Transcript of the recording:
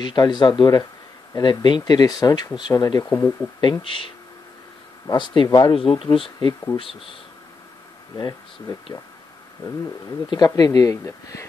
Digitalizadora, ela é bem interessante, funcionaria como o Paint, mas tem vários outros recursos, né? Isso daqui, ó. Eu ainda tenho que aprender ainda.